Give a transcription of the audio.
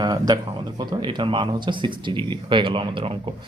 দেখো আমাদের কত, এটার মান হচ্ছে 60 ডিগ্রি। হয়ে গেল আমাদের অঙ্ক।